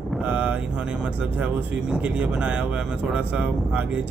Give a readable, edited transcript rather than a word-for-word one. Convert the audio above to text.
इन्होंने मतलब जो है वो स्विमिंग के लिए बनाया हुआ है। मैं थोड़ा सा आगे।